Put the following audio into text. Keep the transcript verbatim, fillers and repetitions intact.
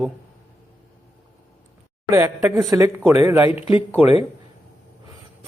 একটাকে সিলেক্ট করে right click করে।